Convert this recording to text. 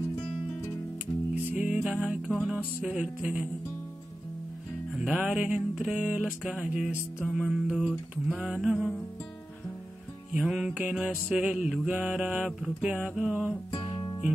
Quisiera conocerte, andar entre las calles tomando tu mano, y aunque no es el lugar apropiado.